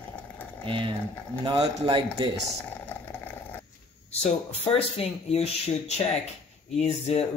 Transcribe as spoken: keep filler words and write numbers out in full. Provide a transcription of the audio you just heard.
and not like this. So first thing you should check is the